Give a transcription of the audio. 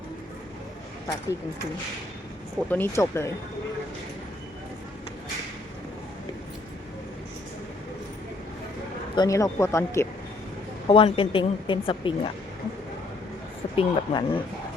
ปาร์ตี้กลางคืน โหตัวนี้จบเลย ตัวนี้เรากลัวตอนเก็บ เพราะว่ามันเป็นสปริงอะ สปริงแบบเหมือน